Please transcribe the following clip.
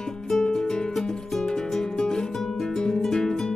(no speech)